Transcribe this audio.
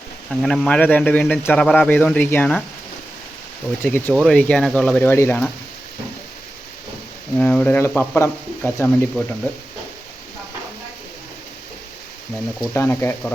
അങ്ങനെ മഴ തേണ്ട് വീണ്ടും ചറപറ പെയ്തുകൊണ്ടിരിക്കുകയാണ്. ഉച്ചയ്ക്ക് ചോറ് കഴിക്കാനൊക്കെ ഉള്ള പരിപാടിയിലാണ്. ഇവിടെ ഒരാൾ പപ്പടം കാച്ചാൻ വേണ്ടി പോയിട്ടുണ്ട്. പിന്നെ കൂട്ടാനൊക്കെ.